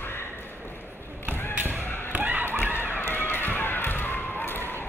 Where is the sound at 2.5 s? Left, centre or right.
Left.